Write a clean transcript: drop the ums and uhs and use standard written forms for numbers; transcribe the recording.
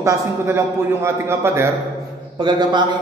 Tasin ko na lang po yung ating pader. Pagagapangin.